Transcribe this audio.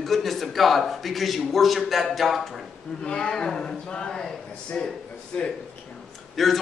Goodness of God because you worship that doctrine. Yeah, that's right. That's it. That's it. There's